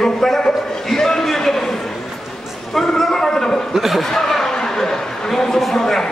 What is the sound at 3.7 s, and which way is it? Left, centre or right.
Speech, centre.